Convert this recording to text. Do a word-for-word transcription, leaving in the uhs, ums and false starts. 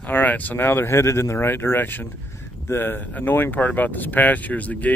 All right, so now they're headed in the right direction. The annoying part about this pasture is the gate.